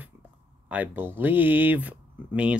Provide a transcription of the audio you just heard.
I believe, means